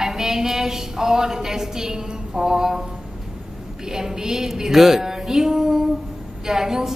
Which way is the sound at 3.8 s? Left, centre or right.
Centre.